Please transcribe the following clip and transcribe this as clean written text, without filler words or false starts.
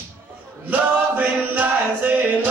Love and lies.